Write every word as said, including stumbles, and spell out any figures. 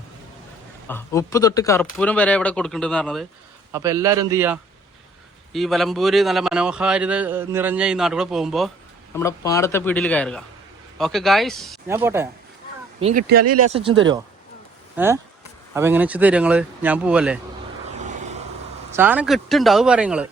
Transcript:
ആ, ഉപ്പ് തൊട്ട് കർപ്പൂരം വരെ ഇവിടെ കൊടുക്കുന്നുണ്ടെന്ന് പറഞ്ഞത്. അപ്പോൾ എല്ലാവരും എന്ത് ചെയ്യുക, ഈ വലമ്പൂര് നല്ല മനോഹാരിത നിറഞ്ഞ ഈ നാട്ടിലൂടെ പോകുമ്പോൾ നമ്മുടെ പാടത്തെ പീടിയിൽ കയറുക. ഓക്കെ ഗായ്സ്, ഞാൻ പോട്ടെ. മീൻ കിട്ടിയാൽ ലേശം തരുമോ? ഏ, അപ്പം എങ്ങനെ വെച്ച് തരും നിങ്ങള്? ഞാൻ പോവല്ലേ. സാധനം കിട്ടുന്നുണ്ട്, അത് പറയും നിങ്ങള്.